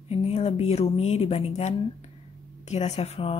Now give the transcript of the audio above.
Ini lebih roomy dibandingkan Kira Chevron.